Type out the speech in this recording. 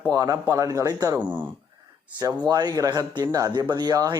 பலன்களை தரும். செவ்வாய் கிரகத்தின் அதிபதியாக.